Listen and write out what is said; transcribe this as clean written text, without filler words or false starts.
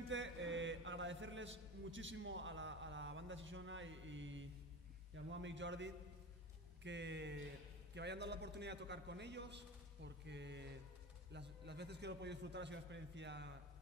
Agradecerles muchísimo a la banda Xixona y al meu amic Jordi que me hayan dado la oportunidad de tocar con ellos, porque las veces que lo he podido disfrutar ha sido una experiencia.